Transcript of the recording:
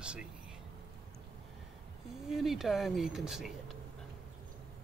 See. Anytime you can see it.